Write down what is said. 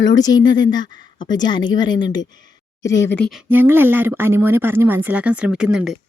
അവളോട് ചെയ്യുന്നത് എന്താ? അപ്പോൾ ജാനകി പറയുന്നുണ്ട്, രേവതി, ഞങ്ങളെല്ലാവരും അനിമോനെ പറഞ്ഞ് മനസ്സിലാക്കാൻ ശ്രമിക്കുന്നുണ്ട്.